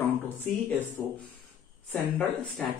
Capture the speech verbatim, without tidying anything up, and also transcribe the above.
Toronto C S O, Central.